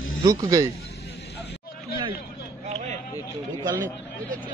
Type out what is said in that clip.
रुक गई।